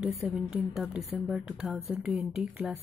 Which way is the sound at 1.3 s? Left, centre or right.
Right.